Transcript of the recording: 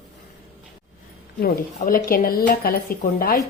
ನೋಡಿ, ಅವಲಕ್ಕಿಯನ್ನೆಲ್ಲ ಕಲಸಿಕೊಂಡಾಯ್ತು.